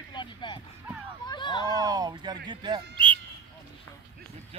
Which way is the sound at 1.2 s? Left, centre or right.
Centre.